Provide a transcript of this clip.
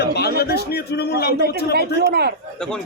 বাংলাদেশ নিয়ে তৃণমূল নামতে হচ্ছে না পথে? দেখুন।